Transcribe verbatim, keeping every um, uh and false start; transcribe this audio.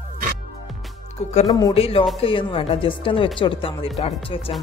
കുക്കറിന്റെ മൂടി ലോക്ക് ചെയ്യൊന്നും വേണ്ട, ജസ്റ്റ് ഒന്ന് വെച്ച് കൊടുത്താൽ മതി കേട്ടോ, അടച്ചു വെച്ചാൽ.